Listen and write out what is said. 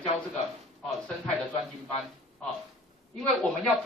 教这个生态的专精班啊，因为我们要。